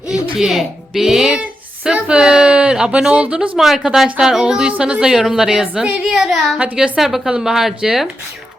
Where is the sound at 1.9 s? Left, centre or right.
Centre.